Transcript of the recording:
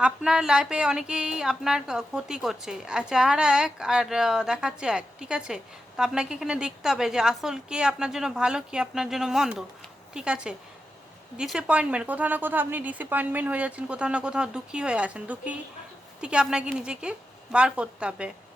আপনার লাইফে অনেকেই আপনার ক্ষতি করছে, আর চেহারা এক আর দেখাচ্ছে এক, ঠিক আছে? তো আপনাকে এখানে দেখতে হবে যে আসল কে আপনার জন্য ভালো, কে আপনার জন্য মন্দ, ঠিক আছে? ডিসঅ্যাপয়েন্টমেন্ট, কোথাও না কোথাও আপনি ডিসঅ্যাপয়েন্টমেন্ট হয়ে যাচ্ছেন, কোথাও না কোথাও দুঃখী হয়ে আছেন। দুঃখী থেকে আপনাকে নিজেকে বার করতে হবে।